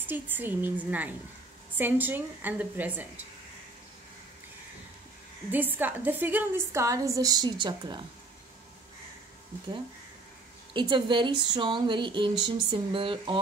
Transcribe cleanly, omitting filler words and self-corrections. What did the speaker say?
63 means 9. Centering and the present. The figure on this card is the SriChakra. Okay. It's a very strong, very ancient symbol